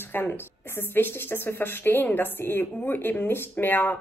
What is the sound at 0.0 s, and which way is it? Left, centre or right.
Speech, left.